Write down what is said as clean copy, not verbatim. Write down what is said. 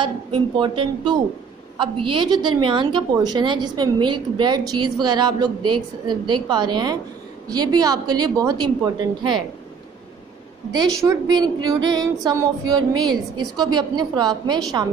Important too. अब ये जो दरमियान का पोर्शन है, जिसमें मिल्क, ब्रेड, चीज़ वगैरह आप लोग देख पा रहे हैं, ये भी आपके लिए बहुत ही इम्पोर्टेंट है। They should be included in some of your meals. इसको भी अपनी खुराक में शामिल।